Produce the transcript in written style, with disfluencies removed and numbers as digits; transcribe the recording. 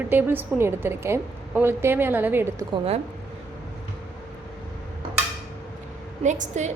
Table spoon எடுத்திருக்கேன். உங்களுக்கு தேவையான அளவு எடுத்துக்கோங்க. நெக்ஸ்ட்டு